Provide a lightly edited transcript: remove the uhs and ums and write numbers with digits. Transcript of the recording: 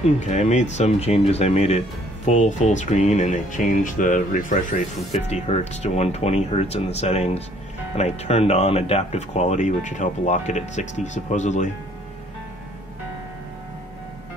Okay, I made some changes. I made it full screen, and I changed the refresh rate from 50 hertz to 120 hertz in the settings. And I turned on adaptive quality, which should help lock it at 60 supposedly.